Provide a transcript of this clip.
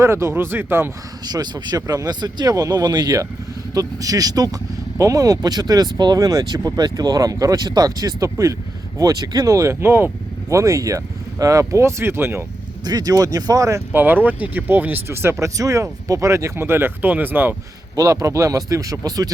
Спереду грузи там щось вообще прям не суттєво, але вони є. Тут 6 штук, по-моєму, по 4,5 чи по 5 кг. Коротше так, чисто пыль в очі кинули, але вони є. По освітленню. Дві діодні фари, поворотники, повністю все працює. В попередніх моделях, хто не знав, була проблема з тим, що по суті.